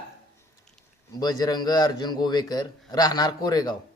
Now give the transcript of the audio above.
बजरंग अर्जुन गोवेकर, राहणार कोरेगाव.